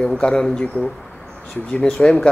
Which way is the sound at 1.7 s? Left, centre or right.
Centre.